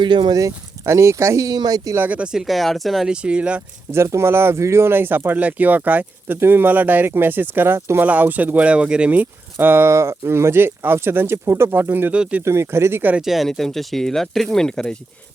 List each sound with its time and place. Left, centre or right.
0.2 s speech: right
0.4 s speech: right
1.5 s speech: right
2.0 s speech: right; by 3.1 s centre
3.1 s speech: centre
3.9 s speech: right
12.1 s speech: centre
12.5 s speech: right
13.2 s speech: centre